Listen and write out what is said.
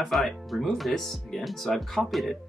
If I remove this again, so I've copied it.